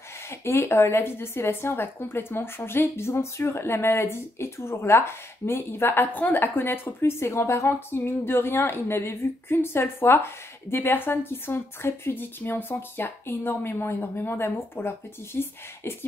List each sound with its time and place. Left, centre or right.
0.3 s a woman's voice: left